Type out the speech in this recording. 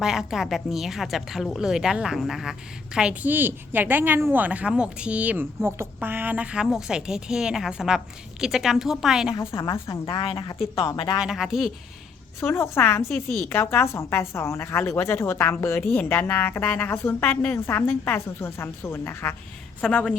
บายอากาศแบบนี้ค่ะจะทะลุเลยด้านหลังนะคะ ใครที่อยากได้งานหมวกนะคะ หมวกทีม หมวกตกปลานะคะ หมวกใส่เท่ๆนะคะสำหรับกิจกรรมทั่วไปนะคะ สามารถสั่งได้นะคะ ติดต่อมาได้นะคะที่ 0634499282 นะคะ หรือว่าจะโทรตามเบอร์ที่เห็นด้านหน้าก็ได้นะคะ 0813180030 นะคะสำหรับวันนี้